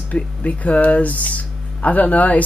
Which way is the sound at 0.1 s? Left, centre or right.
Left.